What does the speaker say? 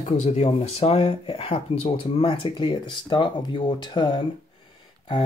Tentacles of the Omnissiah, it happens automatically at the start of your turn.